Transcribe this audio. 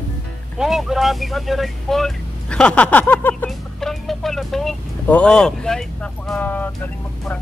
Oh, grabe ka, Direk Paul. Prank na pala to. Oo. Ayan, guys, napakagaling mag-prank.